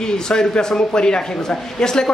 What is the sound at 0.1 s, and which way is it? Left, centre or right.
A man's voice, left.